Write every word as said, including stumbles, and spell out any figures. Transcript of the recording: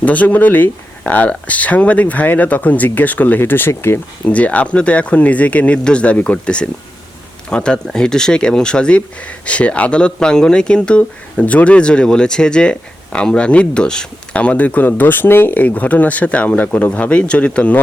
দর্শক মণ্ডলী, আর সাংবাদিক ভাইয়েরা তখন জিজ্ঞেস করলো হিটু শেখকে যে আপনি তো এখন নিজেকে নির্দোষ দাবি করতেছেন। অর্থাৎ হিটু শেখ এবং সজীব সে আদালত প্রাঙ্গণে কিন্তু জোরে জোরে বলেছে যে আমরা নির্দোষ, আমাদের কোনো দোষ নেই, এই ঘটনার সাথে আমরা কোনোভাবেই জড়িত।